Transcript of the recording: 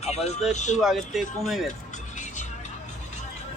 আপাতত একটু আগের থেকে কমে গেছে।